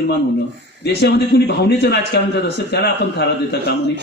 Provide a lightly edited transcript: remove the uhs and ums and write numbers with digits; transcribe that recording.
निर्माण होणं, देशामध्ये कुणी भावनेचं राजकारण करत असेल त्याला आपण थारा देता कामा नये.